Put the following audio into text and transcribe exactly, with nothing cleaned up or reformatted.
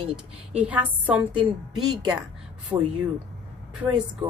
He has something bigger for you. Praise God.